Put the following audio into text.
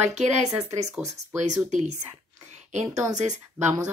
Cualquiera de esas tres cosas puedes utilizar. Entonces vamos a